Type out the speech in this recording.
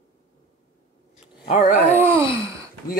All right. Oh. We